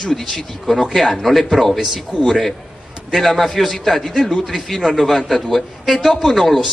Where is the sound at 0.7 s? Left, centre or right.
Centre; by 4.5 s left.